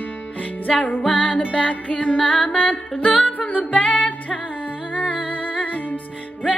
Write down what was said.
As I rewind it back in my mind, I learn from the bad times.